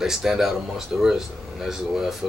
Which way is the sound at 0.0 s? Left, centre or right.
Centre.